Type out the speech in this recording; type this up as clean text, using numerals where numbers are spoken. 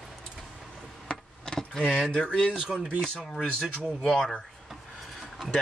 And there is going to be some residual water.